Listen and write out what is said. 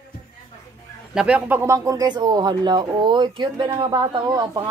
Napay akong pag-umangkon, guys. Oh, hala. Oy, cute ba na nga bata oh. Ang